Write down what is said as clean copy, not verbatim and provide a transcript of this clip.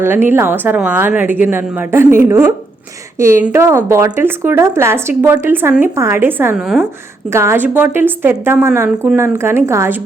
నీళ్ళు అవసరమా అని అడిగాను అనమాట నేను. ఏంటో బాటిల్స్ కూడా ప్లాస్టిక్ బాటిల్స్ అన్నీ పాడేశాను. గాజు బాటిల్స్ తెద్దామని అనుకున్నాను కానీ గాజు.